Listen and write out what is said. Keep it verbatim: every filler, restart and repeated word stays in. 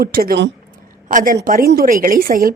உற்றதும் அதன் பரிந்துரைகளை செயல்.